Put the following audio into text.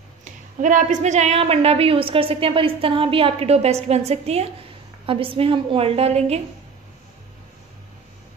अगर आप इसमें चाहें आप अंडा भी यूज़ कर सकते हैं, पर इस तरह भी आपकी डो बेस्ट बन सकती है। अब इसमें हम ऑयल डालेंगे।